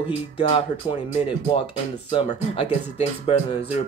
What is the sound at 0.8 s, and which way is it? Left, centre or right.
Speech, centre.